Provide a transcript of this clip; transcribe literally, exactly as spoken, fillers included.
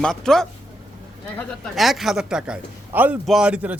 মাত্র এক হাজার টাকায়। অল বডিতে।